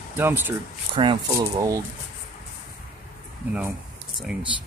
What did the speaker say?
Dumpster crammed full of old, you know, things.